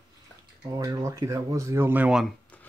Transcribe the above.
Oh, you're lucky that was the only one.